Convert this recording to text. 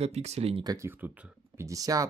Мегапикселей, никаких тут 50,